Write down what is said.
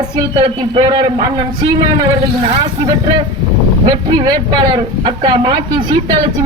அரசியல் களத்தில் போராடும் அண்ணன் சீமான் அவர்களின் ஆசி பெற்ற வெற்றி வேட்பாளர் அக்கா மாக்கி சீதாலட்சுமி.